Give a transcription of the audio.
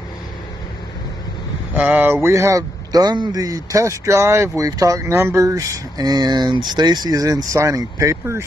We have done the test drive, we've talked numbers, and Stacy is in signing papers.